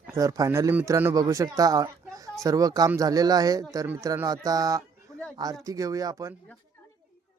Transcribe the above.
तर फायनली मित्रांनो, बघू शकता, सर्व काम झालेलं आहे. तर मित्रांनो, आता आरती घेऊया आपण.